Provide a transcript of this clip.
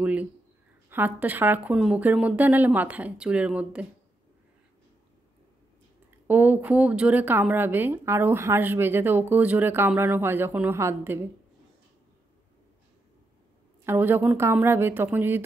হাতটা সারাক্ষণ মুখের মধ্যে, নাহলে মাথায় চুলের মধ্যে। ও খুব জোরে কামড়াবে আর ও হাসবে, যাতে ওকেও জোরে কামড়ানো হয় যখন ও হাত দেবে। আর ও যখন কামড়াবে তখন যদি।